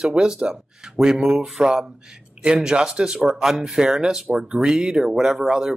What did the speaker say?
to wisdom. We move from injustice or unfairness or greed or whatever other